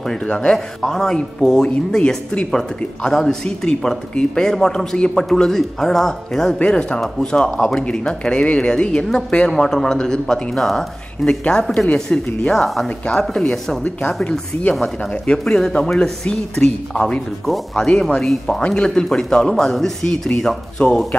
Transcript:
பண்ணிட்டு இருக்காங்க. ஆனால் இப்போ இந்த S3 படத்துக்கு, அதாவது C3 படத்துக்கு பெயர் மாற்றம் செய்யப்பட்டுள்ளது. அடடா, ஏதாவது பேர் வச்சிட்டாங்களா புதுசா அப்படின்னு கேட்டிங்கன்னா கிடையவே கிடையாது. என்ன பெயர் மாற்றம் நடந்திருக்குன்னு பார்த்தீங்கன்னா, இந்த கேபிட்டல் எஸ் இருக்கு இல்லையா, அந்த கேபிட்டல் எஸ்ஸை வந்து கேபிட்டல் சியை மாற்றிட்டாங்க. எப்படி வந்து தமிழில் C3 அப்படின்னு இருக்கோ அதே மாதிரி இப்போ ஆங்கிலத்தில் படித்தாலும் அது வந்து C3 தான். ஸோ